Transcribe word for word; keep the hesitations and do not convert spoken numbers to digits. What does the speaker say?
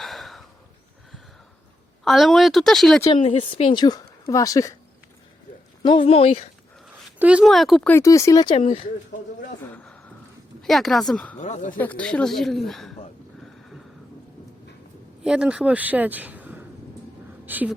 Ale moje tu też ile ciemnych jest z pięciu waszych. No w moich. Tu jest moja kubka i tu jest ile ciemnych. Chodzą razem. Jak razem? Jak to się rozdzieliły? Jeden chyba już siedzi. Siwy.